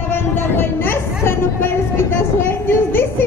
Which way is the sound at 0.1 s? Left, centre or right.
Left.